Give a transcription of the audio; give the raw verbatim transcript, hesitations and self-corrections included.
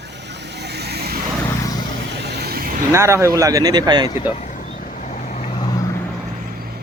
કિનારા હોય એવું લાગે, નહીં દેખાય અહીંથી તો.